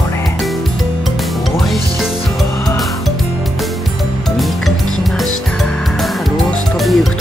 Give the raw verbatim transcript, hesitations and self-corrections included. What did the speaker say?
これ美味しそう。肉きました。ローストビーフ。